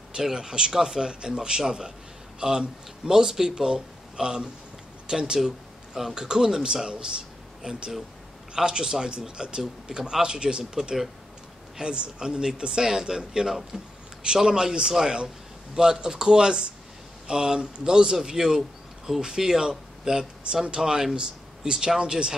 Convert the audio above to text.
Torah hashkafa and machshava. Most people tend to cocoon themselves and to ostracize them, to become ostriches and put their heads underneath the sand and, you know, Shalom HaYisrael. But of course, those of you who feel that sometimes these challenges